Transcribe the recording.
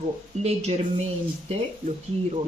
Leggermente, lo tiro.